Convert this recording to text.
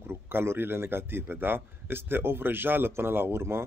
Caloriile negative, da? Este o vrăjeală până la urmă.